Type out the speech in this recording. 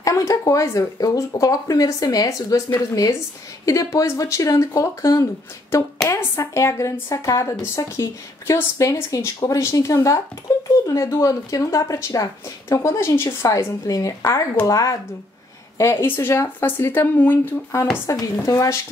É muita coisa. Eu coloco o primeiro semestre, os 2 primeiros meses, e depois vou tirando e colocando. Então, essa é a grande sacada disso aqui. Porque os planners que a gente compra, a gente tem que andar com tudo, né, do ano, porque não dá pra tirar. Então, quando a gente faz um planner argolado, isso já facilita muito a nossa vida. Então, eu acho que